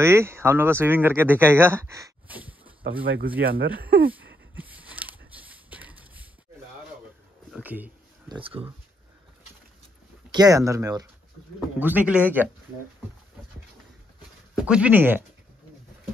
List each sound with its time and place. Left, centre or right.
0.0 s speech: centre
3.1 s speech: right
4.6 s a sound: centre
7.5 s a sound: centre
8.4 s speech: right
10.3 s speech: centre
14.6 s speech: centre